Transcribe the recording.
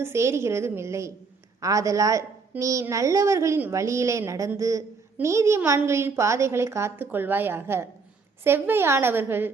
சேருகிறதுமில்லை. ஆதலால் நீ நல்லவர்களின் வழியிலே நடந்து நீதிமான்களின் பாதைகளை காத்து கொள்வாயாக. செவ்வையானவர்கள்.